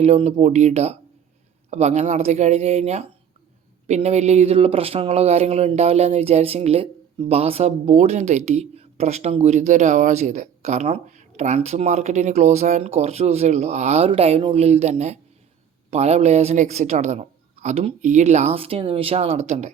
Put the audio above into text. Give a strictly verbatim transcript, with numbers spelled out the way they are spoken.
ഒന്ന് പൊടിയിടുക. അപ്പോൾ അങ്ങനെ നടത്തി കഴിഞ്ഞ് കഴിഞ്ഞാൽ പിന്നെ വലിയ രീതിയിലുള്ള പ്രശ്നങ്ങളോ കാര്യങ്ങളോ ഉണ്ടാവില്ല എന്ന് വിചാരിച്ചെങ്കിൽ ബാഴ്സ ബോർഡിന് തെറ്റി, പ്രശ്നം ഗുരുതരമാവുക ചെയ്തത്. കാരണം ട്രാൻസ്ഫർ മാർക്കറ്റിന് ക്ലോസ് ആകാൻ കുറച്ച് ദിവസമേ ഉള്ളൂ. ആ ഒരു ടൈമിനുള്ളിൽ തന്നെ പല പ്ലെയേഴ്സിന്റെ എക്സിറ്റ് നടത്തണം. അതും ഈ ലാസ്റ്റ് നിമിഷമാണ് നടത്തേണ്ടത്.